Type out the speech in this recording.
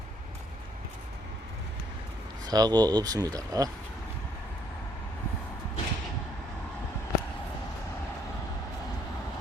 사고 없습니다.